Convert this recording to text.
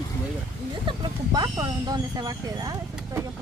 Suegra. Y yo estoy preocupada por dónde se va a quedar, eso estoy yo.